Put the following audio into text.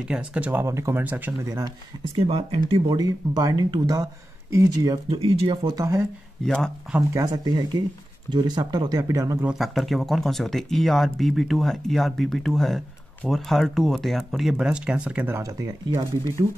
ठीक है, इसका जवाब अपने कमेंट सेक्शन में देना है। इसके बाद antibody binding to the EGF, जो EGF होता है या हम कह सकते हैं कि जो रिसेप्टर होते हैं epidermal growth factor के, वो कौन कौन से होते हैं? ERBB2 है, ERBB2 है और HER2 होते हैं, और ये ब्रेस्ट कैंसर के अंदर आ जाते हैं। ERBB2।